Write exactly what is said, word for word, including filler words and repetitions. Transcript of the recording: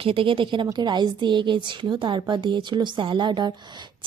খেতে খেতে এখানে আমাকে রাইস দিয়ে গেছিলো, তারপর দিয়েছিল স্যালাড আর।